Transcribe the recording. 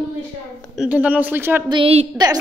Tentar não se lixar, deem aí 10.